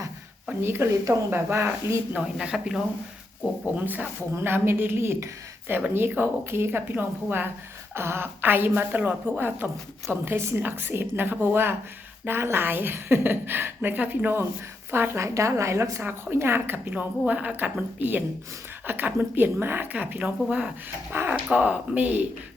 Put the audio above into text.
วันนี้ก็เลยต้องแบบว่ารีดหน่อยนะคะพี่น้องโกกผมสระผมนะไม่ได้รีด แต่วันนี้ก็โอเคค่ะพี่น้องเพราะว่า ไอมาตลอดเพราะว่าต่อมไทซินอักเสบนะคะเพราะว่าด้าหลาย นะคะพี่น้องฟาดหลายด้าหลายรักษาข้อยากค่ะพี่น้องเพราะว่าอากาศมันเปลี่ยน อากาศมันเปลี่ยนมากค่ะ พี่น้องเพราะว่าป้าก็ไม่